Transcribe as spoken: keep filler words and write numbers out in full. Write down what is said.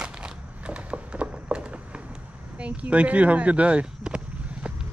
Thank you. Thank you. Have a good day.